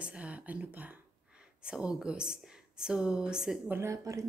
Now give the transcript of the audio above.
Sa ano pa, sa August. So, wala pa rin.